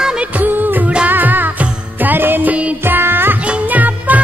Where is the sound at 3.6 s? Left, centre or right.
Right.